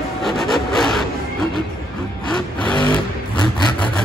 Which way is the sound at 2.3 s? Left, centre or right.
Centre.